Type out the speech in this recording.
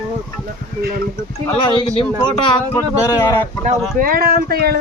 ನಮ್ಗೆ ಗೊತ್ತಿಲ್ಲ. ಅಲ್ಲ, ಈಗ ನಿಮ್ ಫೋಟೋ ಹಾಕ್ಬಿಟ್ಟು ಬೇರೆ ಯಾರು ಹಾಕ್ಬಿಡ್ತಾರ? ನಾವು ಬೇಡ ಅಂತ.